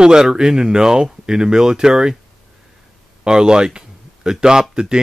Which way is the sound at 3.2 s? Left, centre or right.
Centre.